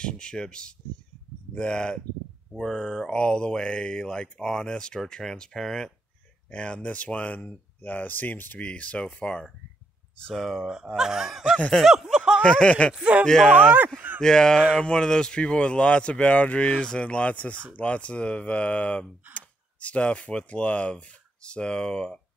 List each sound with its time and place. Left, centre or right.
0.0 s speech: centre
6.5 s speech: left
10.3 s speech: centre
11.0 s snicker: centre
11.7 s speech: centre
12.4 s speech: left
13.2 s speech: centre
13.5 s speech: right
14.2 s speech: centre
16.7 s speech: centre